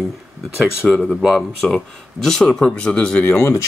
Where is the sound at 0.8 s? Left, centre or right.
Centre.